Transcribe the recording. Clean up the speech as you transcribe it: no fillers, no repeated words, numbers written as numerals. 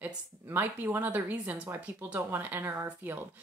It's might be one of the reasons why people don't want to enter our field.